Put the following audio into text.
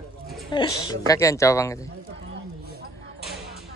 का कहना चाहेंगे?